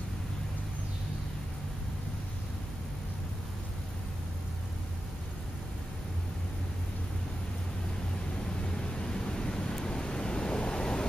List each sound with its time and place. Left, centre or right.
8.9 s waves: centre